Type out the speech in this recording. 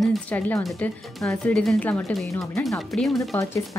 ஸ்டட்டில் வந்துட்டு சில டிசைன்ஸ்லாம் மட்டும் வேணும் அப்படின்னா நீங்கள் அப்படியே வந்து பர்ச்சேஸ்.